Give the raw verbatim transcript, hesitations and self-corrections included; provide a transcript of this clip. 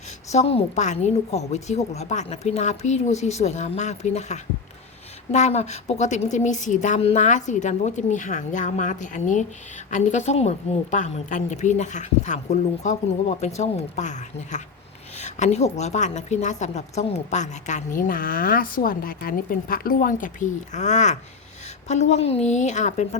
ซ่องหมูป่านี้หนูขอไว้ที่หกร้อยบาทนะพี่นะพี่ดูสิสวยงามมากพี่นะคะ ได้มาปกติมันจะมีสีดำนะ สีดำก็จะมีหางยาวมาแต่อันนี้ อันนี้ก็ซ่องเหมือนหมูป่าเหมือนกันจ้ะพี่นะคะ ถามคุณลุงก็คุณลุงก็บอกเป็นซ่องหมูป่านะคะ อันนี้หกร้อยบาทนะพี่นะสำหรับซ่องหมูป่ารายการนี้นะ ส่วนรายการนี้เป็นพระล่วงจ้ะพี่อ่า พระล่วงนี้อ่าเป็นพระ